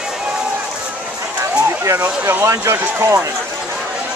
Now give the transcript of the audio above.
Yeah, the line judge is calling it.